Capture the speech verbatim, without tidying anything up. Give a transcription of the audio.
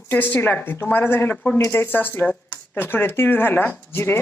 Tasty लागते. तुम्हाला जर ह्याला फोडणी द्यायचं असलं तर थोडे तीळ घाला, जिरे.